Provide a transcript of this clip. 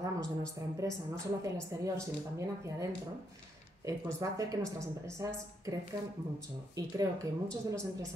Damos de nuestra empresa, no solo hacia el exterior, sino también hacia adentro, pues va a hacer que nuestras empresas crezcan mucho. Y creo que muchos de los empresarios